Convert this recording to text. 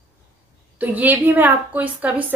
तो ये भी मैं आपको इसका भी